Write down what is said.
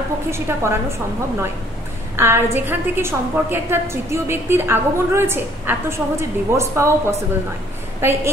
পক্ষে সেটা করানো সম্ভব নয়। আর যেখান থেকে সম্পর্কে একটা তৃতীয় ব্যক্তির আগমন রয়েছে, এত সহজে ডিভোর্স পাওয়াও পসিবল নয়। তাই।